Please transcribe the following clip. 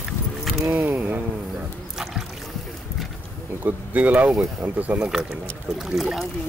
కొద్దిగా లావు పోయి, అంత సన్నం కాకుండా కొద్దిగా.